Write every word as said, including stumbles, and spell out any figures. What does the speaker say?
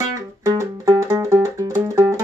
(no speech)